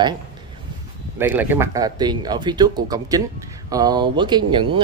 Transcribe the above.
Đây là cái mặt tiền ở phía trước của cổng chính. Với cái những.